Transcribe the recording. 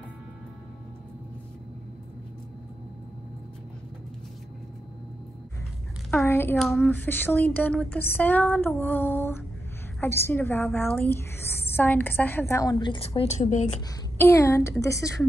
All right, y'all, I'm officially done with the sound wall. I just need a Val Valley sign because I have that one, but it's way too big. And this is from